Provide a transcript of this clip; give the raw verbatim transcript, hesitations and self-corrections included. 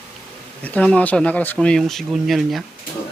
Ito na mga sir, nakalas ko na yung sigunyal niya.